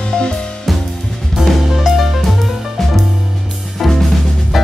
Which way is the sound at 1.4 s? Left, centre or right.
Right.